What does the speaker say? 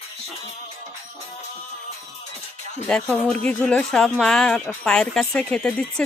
দেখো মুরগিগুলো সব মা পায়ের কাছে খেতে দিচ্ছে।